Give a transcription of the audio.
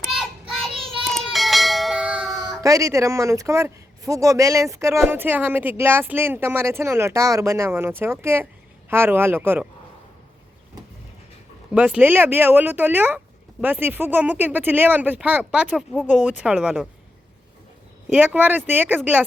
કરી દેજો દોસ્તો. કઈ રીતે રમવાનું છે ખબર? ફુગો બેલેન્સ કરવાનું છે, સામેથી ગ્લાસ લઈને તમારે છે ને ઓલો ટાવર બનાવવાનો છે. ઓકે, સારું, હાલો કરો. બસ લઈ લે બે, ઓલું તો લ્યો. બસ એ ફુગો મૂકીને પછી લેવાનો, પછી પાછો ફુગો ઉછાળવાનો. એક વાર જ તે એક જ ગ્લાસ.